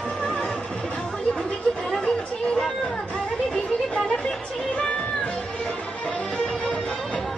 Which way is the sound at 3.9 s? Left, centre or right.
Centre.